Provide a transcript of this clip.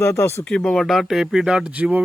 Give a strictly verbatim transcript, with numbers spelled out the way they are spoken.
Sukhibhava dot A P dot G O.